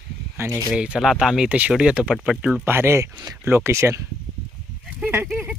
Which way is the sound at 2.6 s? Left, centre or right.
Right.